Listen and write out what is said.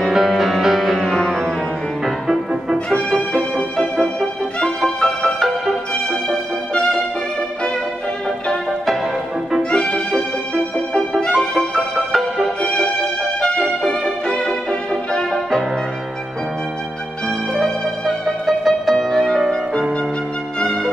(no speech)